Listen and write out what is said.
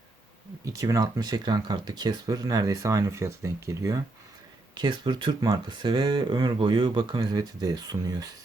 2060 ekran kartlı Casper neredeyse aynı fiyata denk geliyor. Casper Türk markası ve ömür boyu bakım hizmeti de sunuyor size.